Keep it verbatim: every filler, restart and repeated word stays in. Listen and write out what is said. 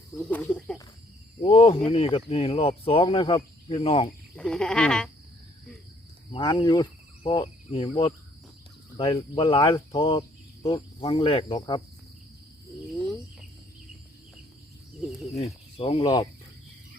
โอ้มื้อนี้ก็นี่รอบสองนะครับ พี่น้อง อืม หมานอยู่เพราะนี่บ่ ได้บ่หลายทอตัววังแรกดอกครับ อืม นี่สองรอบ